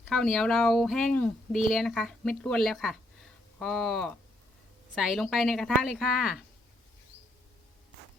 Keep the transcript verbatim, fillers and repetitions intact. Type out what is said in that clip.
ข้าวเหนียวเราแห้งดีแล้วนะคะ เม็ดร่วนแล้วค่ะ ก็ ใส่ลงไปในกระทะเลยค่ะ